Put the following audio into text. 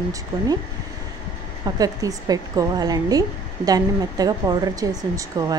ఉంచుకొని పక్కకు తీసి పెట్టుకోవాలండి. దాన్ని మెత్తగా పౌడర్ చేసి ఉంచుకోవాలి.